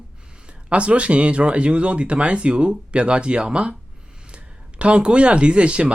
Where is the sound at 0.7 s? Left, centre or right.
Right.